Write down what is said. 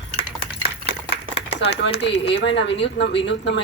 So అటువంటి ఏమైనా వినూత్నమైన.